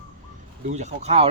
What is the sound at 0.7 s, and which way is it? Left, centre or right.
Speech, right.